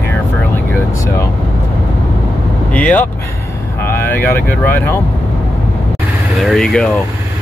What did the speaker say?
Here fairly good, so yep, I got a good ride home. There you go.